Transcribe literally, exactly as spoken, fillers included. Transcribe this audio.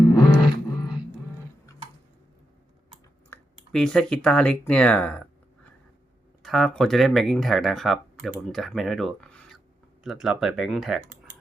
Preset Guitar Rig เนี่ย ถ้าคนจะเล่น backing track นะครับ เดี๋ยวผมจะให้ดู เราเปิด backing track.